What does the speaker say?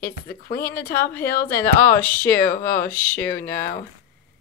It's the Queen of the Top Hills and oh shoot, no.